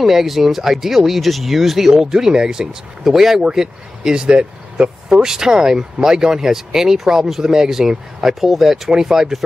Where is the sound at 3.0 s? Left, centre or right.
Centre.